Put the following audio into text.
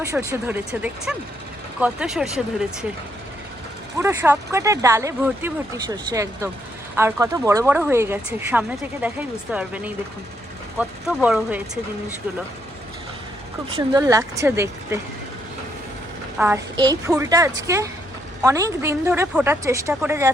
সর্ষে ধরেছে, দেখছেন কত সর্ষে ধরেছে, পুরো সবকটা ডালে ভর্তি ভর্তি সর্ষে একদম। আর কত বড় বড় হয়ে গেছে, সামনে থেকে দেখাই বুঝতে পারবেন। এই দেখুন কত বড় হয়েছে জিনিসগুলো, খুব সুন্দর লাগছে দেখতে। আর এই ফুলটা আজকে অনেক দিন ধরে ফোটার চেষ্টা করে।